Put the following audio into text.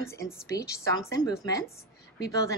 In speech, songs, and movements. We build an